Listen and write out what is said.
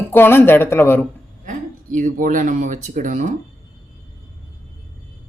முக்கோணம் இந்த இடத்துல வரும். இது போல் நம்ம வச்சுக்கிடணும்.